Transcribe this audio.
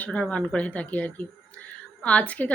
শোনার ভান করে থাকি আর কি। আজকে।